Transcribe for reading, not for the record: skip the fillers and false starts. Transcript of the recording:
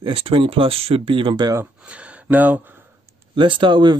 S20 Plus should be even better. Now let's start with